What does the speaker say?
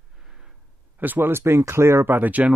As well as being clear about a general